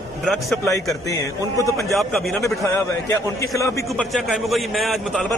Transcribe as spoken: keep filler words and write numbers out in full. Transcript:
Drug supply करते हैं, उनको तो पंजाब काबीना में बिठाया हुआ है। क्या उनके खिलाफ भी कोई पर्चा कायम होगा? ये मैं आज मुतालबा।